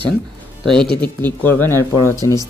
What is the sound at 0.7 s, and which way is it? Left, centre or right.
Speech, centre.